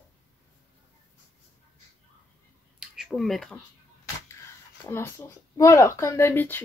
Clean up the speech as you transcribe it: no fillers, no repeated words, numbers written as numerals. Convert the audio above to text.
Je peux me mettre, hein. Pour l'instant. Bon alors, comme d'habitude.